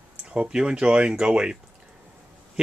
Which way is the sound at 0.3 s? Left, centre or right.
Centre.